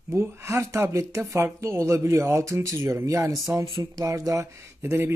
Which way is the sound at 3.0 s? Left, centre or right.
Right.